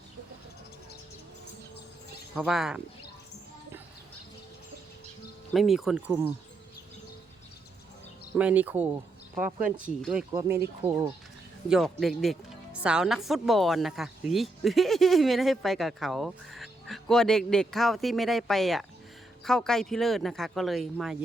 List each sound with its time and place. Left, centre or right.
2.3 s speech: centre
5.5 s speech: centre
8.4 s speech: centre
11.7 s speech: centre